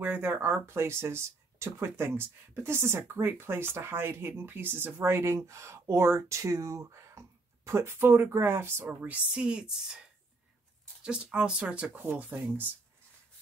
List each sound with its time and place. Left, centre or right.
0.0 s speech: right
9.0 s speech: centre